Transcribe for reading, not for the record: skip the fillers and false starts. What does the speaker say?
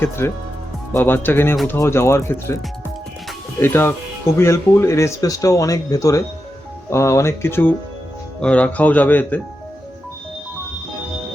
ক্ষেত্রে বা বাচ্চাকে নিয়ে কোথাও যাওয়ার ক্ষেত্রে এটা খুবই হেল্পফুল। এর স্পেসটাও অনেক ভেতরে, অনেক কিছু রাখাও যাবে এতে।